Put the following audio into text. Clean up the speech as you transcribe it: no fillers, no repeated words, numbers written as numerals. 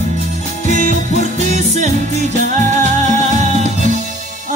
Que yo por ti sentía.